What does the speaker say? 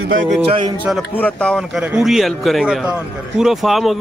भाई को चाहिए इंशाल्लाह पूरा तावन करेगा, पूरी हेल्प करेंगे आप। पूरा फार्म।